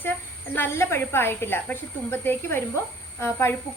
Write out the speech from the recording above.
നല്ല പഴുപ്പായിട്ടില്ല, പക്ഷെ തുമ്പത്തേക്ക് വരുമ്പോൾ പഴുപ്പ്.